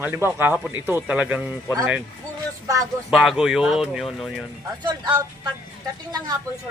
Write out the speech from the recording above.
Halimbawa, kahapon ito talagang kwan ngayon. Puros bago, sir. Bago yun. Sold out. Pagdating ng hapon, sold.